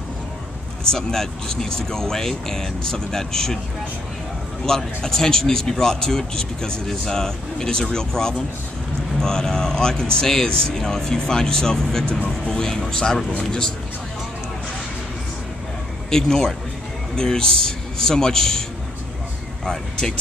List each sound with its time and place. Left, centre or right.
0.8 s speech: centre
4.6 s speech: centre
16.1 s speech: centre
19.6 s speech: centre